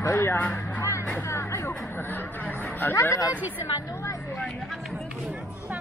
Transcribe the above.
可以啊。哎呦，那这边其实蛮多外国人的，他们就是。